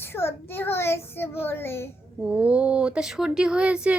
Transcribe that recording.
সর্দি হয়েছে বলে। ও, তা সর্দি হয়েছে।